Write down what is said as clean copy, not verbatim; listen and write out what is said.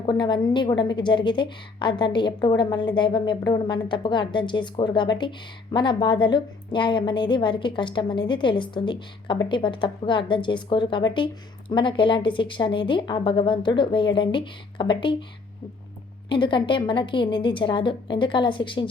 అనుకున్నవన్నీ కూడా మీకు జరిగితే ఆ తండ్రి ఎప్పుడు కూడా మనల్ని, దైవం ఎప్పుడు కూడా మనం తప్పుగా అర్థం చేసుకోరు. కాబట్టి మన బాధలు న్యాయం అనేది వారికి కష్టం అనేది తెలుస్తుంది. కాబట్టి వారు తప్పుగా అర్థం చేసుకోరు. కాబట్టి మనకు ఎలాంటి శిక్ష అనేది ఆ భగవంతుడు వేయడండి. కాబట్టి ఎందుకంటే మనకి నిందించరాదు. ఎందుకు అలా శిక్షించారు?